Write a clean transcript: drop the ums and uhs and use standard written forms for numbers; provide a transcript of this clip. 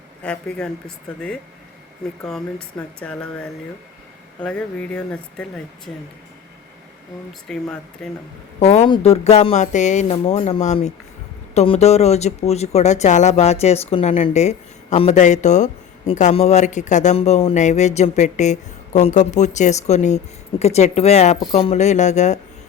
హ్యాపీగా అనిపిస్తుంది. మీ కామెంట్స్ నాకు చాలా వాల్యూ. అలాగే వీడియో నచ్చితే లైక్ చేయండి. ఓం శ్రీమాత్రే నమః. ఓం దుర్గామాతే నమో నమామి. 9వ రోజు పూజ కూడా చాలా బాగా చేసుకున్నానండి అమ్మదయతో. ఇంకా అమ్మవారికి కదంబం నైవేద్యం పెట్టి కుంకుమ పూజ చేసుకొని ఇంకా చెట్టువే వేపకొమ్మలు ఇలాగా.